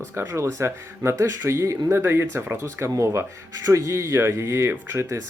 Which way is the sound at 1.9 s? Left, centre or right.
Right.